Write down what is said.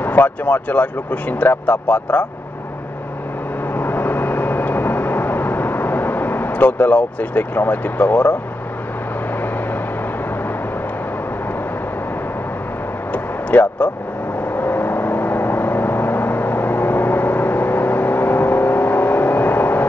Facem același lucru și în treapta a patra, tot de la 80 de km pe oră. Iată.